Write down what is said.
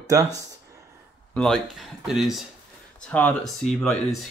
Dust, like it is, it's hard to see, but like it is.